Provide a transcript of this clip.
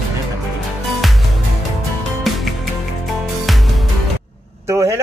तो हेलो।